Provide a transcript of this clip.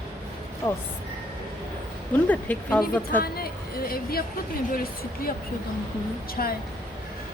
Olsun. Bunu da pek fazla Benim bir tane evde yapıyordum ya, böyle sütlü yapıyordum. Çay.